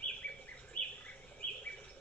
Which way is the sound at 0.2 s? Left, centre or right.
Left.